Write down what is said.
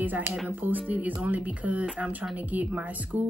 I haven't posted is only because I'm trying to get my school.